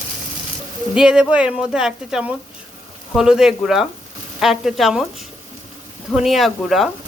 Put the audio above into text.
দিয়ে দেবো এর মধ্যে একটা চামচ হলুদের গুঁড়া, একটা চামচ ধনিয়া গুঁড়া।